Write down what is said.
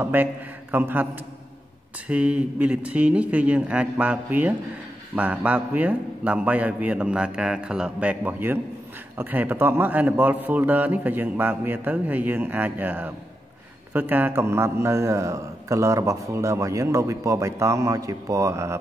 Back compatibility នេះគឺយើងអាចបើកវាបាទបើកវាដើម្បីឲ្យវាដំណើរការ color back របស់យើង។ OK បន្ទាប់មក enable folder នេះក៏យើងបើកវាទៅហើយយើងអាចធ្វើការកំណត់នៅ color របស់ folder របស់យើងដូរពីពណ៌បៃតងមកជាពណ៌